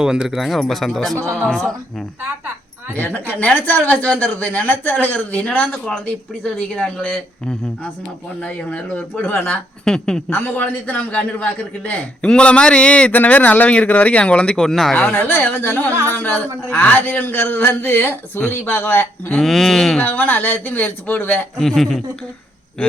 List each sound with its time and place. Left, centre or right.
0.0 s speech: centre
0.3 s a woman's voice: centre
2.9 s a man's voice: left
9.8 s a woman's voice: centre
10.3 s a man's voice: left; by 14.9 s centre
15.1 s speech: left
15.9 s speech: right
16.1 s speech: left
19.4 s speech: centre
20.0 s speech: left
21.6 s a woman's voice: centre
22.8 s a man's voice: left